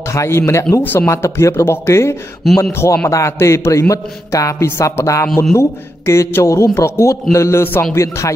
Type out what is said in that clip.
ថៃម្នាក់នោះសមត្ថភាពរបស់គេមិនធម្មតាទេប្រិមិត្ត។ កាលពីសប្តាហ៍មុននោះ គេចូលរួមប្រកួតនៅលើសង្វៀនថៃ។